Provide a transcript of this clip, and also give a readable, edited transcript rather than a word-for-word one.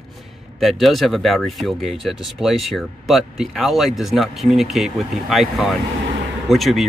That does have a battery fuel gauge that displays here, but the Ally does not communicate with the Icon, which would be